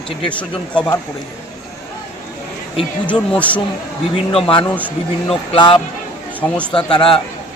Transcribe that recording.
150 জন cover করে যায়। এই পুজোর মরশুম বিভিন্ন মানুষ, বিভিন্ন ক্লাব, সংস্থা তারা।